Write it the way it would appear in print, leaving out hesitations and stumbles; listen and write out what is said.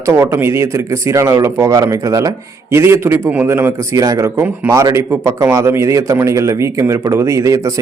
ரத்த ஓட்டம் இதயத்திற்கு சீரான அளவில் போக ஆரம்பிக்கிறதால இதய துடிப்பும் வந்து நமக்கு சீராக இருக்கும். மாரடைப்பு, பக்கவாதம், இதய தமனிகளில் வீக்கம் ஏற்படுவது, இதய தசை